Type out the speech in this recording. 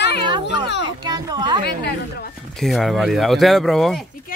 Qué barbaridad. ¿Usted lo probó?